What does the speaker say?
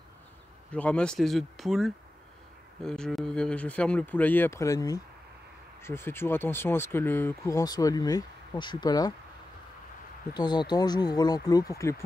Je ramasse les œufs de poule, je ferme le poulailler après la nuit. Je fais toujours attention à ce que le courant soit allumé quand je suis pas là. De temps en temps, j'ouvre l'enclos pour que les poules